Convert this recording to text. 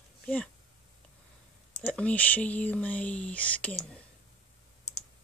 Yeah. Let me show you my skin.